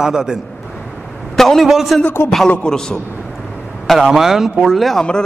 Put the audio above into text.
চাঁদা দেন। তা উনি বলছেন যে খুব ভালো করেছো, রামায়ণ পড়লে আমরা।